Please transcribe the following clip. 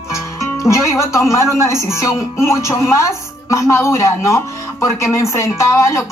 Yo iba a tomar una decisión mucho más madura, ¿no? Porque me enfrentaba a lo